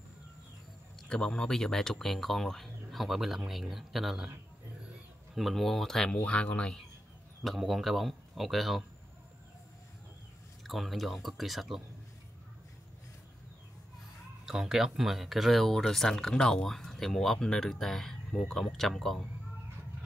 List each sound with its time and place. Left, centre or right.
1.0 s speech: centre
5.3 s speech: centre
6.1 s speech: centre
7.4 s speech: centre
10.6 s speech: centre
14.4 s speech: centre